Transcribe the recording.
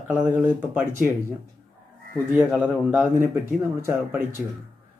കളറുകൾ ഇപ്പോൾ പഠിച്ചു കഴിഞ്ഞു. പുതിയ കളർ ഉണ്ടാകുന്നതിനെ പറ്റി നമ്മൾ പഠിച്ചു കഴിഞ്ഞു.